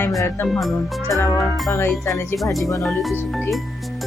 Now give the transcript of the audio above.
मिळत म्हणून. चला बघा, ही चण्याची भाजी बनवली होती सुकी.